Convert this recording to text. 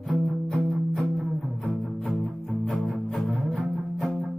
(no speech)